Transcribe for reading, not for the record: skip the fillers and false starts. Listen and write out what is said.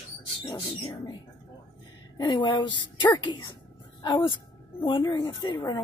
He doesn't hear me. Anyway, I was turkeys. I was wondering if they'd run